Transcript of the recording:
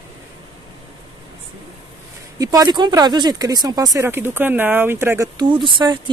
E pode comprar, viu, gente? Que eles são parceiros aqui do canal, entrega tudo certinho.